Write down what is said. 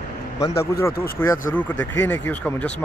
बंदा गुजरा तो उसको याद ज़रूर करते, कहीं ना कहीं उसका मुजस्समा।